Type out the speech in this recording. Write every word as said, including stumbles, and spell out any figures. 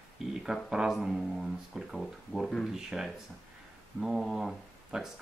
И как по-разному, насколько вот горка Мгм. Отличается. Но, так.